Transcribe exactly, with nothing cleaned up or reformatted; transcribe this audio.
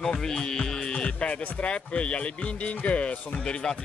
Nuovi pad strap, gli alley binding, sono derivati.